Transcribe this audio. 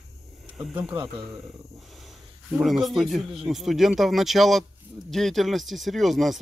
От домкрата. Блин, у студентов начало деятельности серьезное.